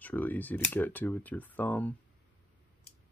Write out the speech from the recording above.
It's really easy to get to with your thumb.